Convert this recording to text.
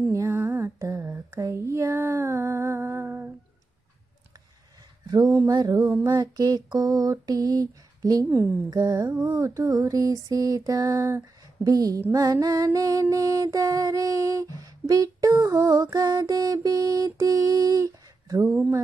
ಕಯ್ಯ. ರೋಮ ರೋಮಕ್ಕೆ ಕೋಟಿ ಲಿಂಗವು ದುರಿಸಿದ ಭೀಮನ ನೆನೆದರೆ ಬಿಟ್ಟು ಹೋಗದೆ ಭೀತಿ. ರೋಮ.